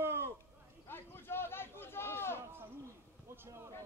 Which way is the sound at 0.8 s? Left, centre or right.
Left.